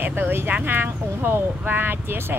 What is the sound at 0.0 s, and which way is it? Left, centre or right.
Speech, right.